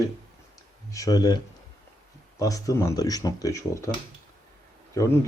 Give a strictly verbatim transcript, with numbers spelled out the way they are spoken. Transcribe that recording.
Şöyle bastığım anda üç nokta üç volta gördüğünüz.